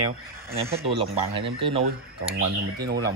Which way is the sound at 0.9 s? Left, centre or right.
Centre.